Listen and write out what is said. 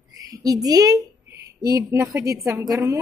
идей и находиться в гармонии.